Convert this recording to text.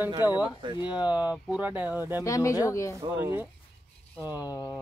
क्या हुआ, ये पूरा डैमेज हो गया। और ये।